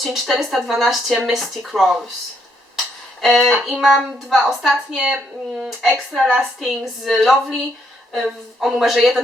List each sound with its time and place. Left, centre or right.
0.0 s speech: centre
2.7 s a sound: centre
4.3 s speech: centre
6.2 s a sound: centre
6.7 s speech: centre
8.6 s speech: centre